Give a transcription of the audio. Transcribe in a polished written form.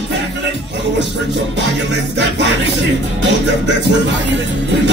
Tackle it. Hunger with strings of violence, that violent shit. All them that's with violence.